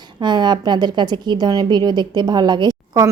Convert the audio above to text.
আপনাদের কাছে কী ধরনের ভিডিও দেখতে ভালো লাগে।